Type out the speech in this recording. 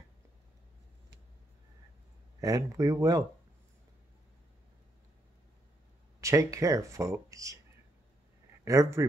And we will. Take care, folks.